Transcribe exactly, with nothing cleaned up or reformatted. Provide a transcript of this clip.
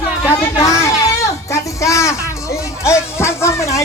กติกากติกาเอ้ยเอ้ยช่างกล้องไปไหน